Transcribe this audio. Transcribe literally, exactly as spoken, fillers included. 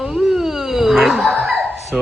Ooh. So.